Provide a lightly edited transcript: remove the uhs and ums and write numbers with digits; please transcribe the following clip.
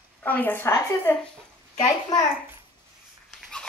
Kan ik aan schaak zetten? Kijk maar.